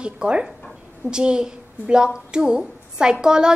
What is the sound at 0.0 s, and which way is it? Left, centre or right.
A woman's voice, centre.